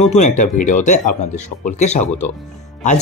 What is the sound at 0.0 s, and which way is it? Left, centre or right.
Speech, left.